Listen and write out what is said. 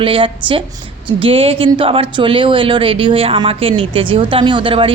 যাচ্ছে, গিয়ে কিন্তু আবার চলেও এলো রেডি হয়ে আমাকে নিতে। যেহেতু আমি ওদের বাড়ি।